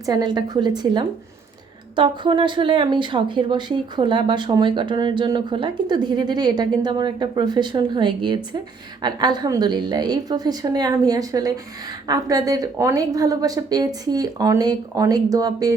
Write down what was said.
চ্যানেলটা খুলেছিলাম। তখন আসলে আমি শখের বসেই খোলা বা সময় কাটানোর জন্য খোলা, কিন্তু ধীরে ধীরে এটা কিন্তু আমার একটা প্রফেশন হয়ে গিয়েছে। আর আলহামদুলিল্লাহ এই প্রফেশনে আমি আসলে আপনাদের অনেক ভালোবাসা পেয়েছি, অনেক অনেক দোয়া পেয়েছি।